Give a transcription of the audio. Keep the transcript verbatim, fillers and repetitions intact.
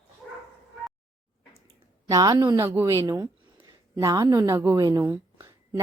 ನಾನು ನಗುವೆನು, ನಾನು ನಗುವೆನು.